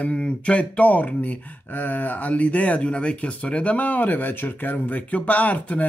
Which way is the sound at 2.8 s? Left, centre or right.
Left.